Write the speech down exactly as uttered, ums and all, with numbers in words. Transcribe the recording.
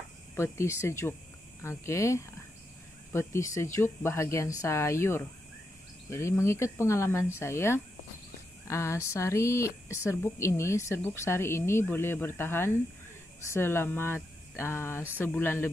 peti sejuk. Okey, peti sejuk bahagian sayur. Jadi mengikut pengalaman saya, uh, sari serbuk ini, serbuk sari ini boleh bertahan selama uh, sebulan lebih.